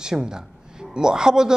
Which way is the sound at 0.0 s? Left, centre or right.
Centre.